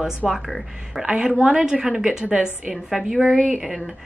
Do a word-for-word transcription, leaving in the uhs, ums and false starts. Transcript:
Alice Walker. I had wanted to kind of get to this in February in